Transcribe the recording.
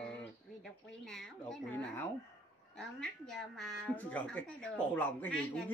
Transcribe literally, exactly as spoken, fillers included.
Bị đột quỵ não. Đột quỵ não. Rồi mắt giờ mà luôn không thấy đường. Bộ lòng cái gì cũng.